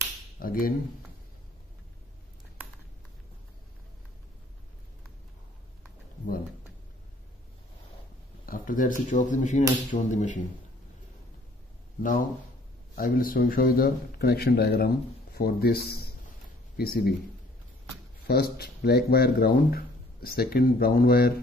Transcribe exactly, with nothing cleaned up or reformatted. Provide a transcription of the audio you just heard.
Again one. After that, switch off the machine and switch on the machine. Now I will show, show you the connection diagram for this P C B. First black wire ground, second brown wire.